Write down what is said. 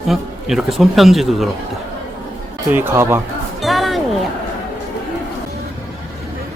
응? 이렇게 손편지도 들었다. 또 이 가방. 사랑이요.